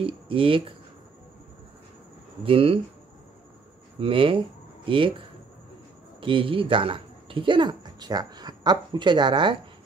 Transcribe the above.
एक दिन में 1 केजी दाना, ठीक है ना। अच्छा, अब पूछा जा रहा है।